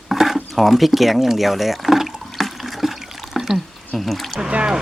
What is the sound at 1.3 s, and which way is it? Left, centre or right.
Speech, centre.